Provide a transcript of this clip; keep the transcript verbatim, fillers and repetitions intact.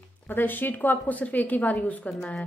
मतलब इस शीट को आपको सिर्फ एक ही बार यूज़ करना है।